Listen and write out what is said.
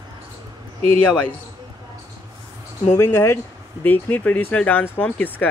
Area wise. Moving ahead, Dekhni traditional dance form किसका?